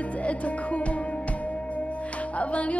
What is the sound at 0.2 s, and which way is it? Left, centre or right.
Music, left.